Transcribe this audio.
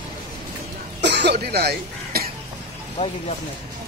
ওটি নাই। কয় কেজি আপনার?